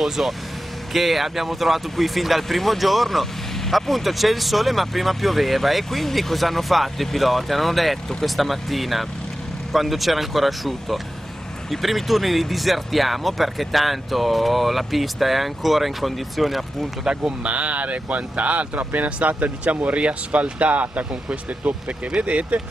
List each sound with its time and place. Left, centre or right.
0.2 s speech: centre
0.9 s speech: centre
17.0 s speech: right